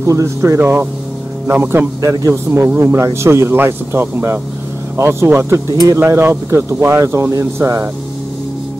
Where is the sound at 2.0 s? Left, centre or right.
Right.